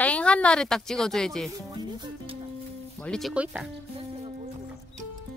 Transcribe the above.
땡한 날에 딱 찍어줘야지. 멀리 찍고 있다.